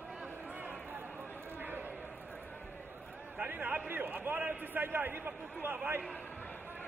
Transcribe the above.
Karina, abriu. Agora antes de sair daí pra pontuar, vai.